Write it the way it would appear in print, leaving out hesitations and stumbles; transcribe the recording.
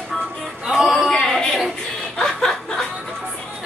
Okay.